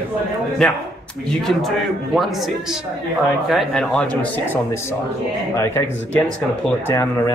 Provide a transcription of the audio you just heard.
Now, you can do 1 6, okay, and I do a 6 on this side, okay, because again, it's going to pull it down and around.